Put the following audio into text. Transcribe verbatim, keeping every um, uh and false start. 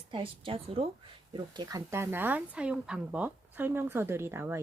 스타일 십자수로 이렇게 간단한 사용 방법 설명서들이 나와.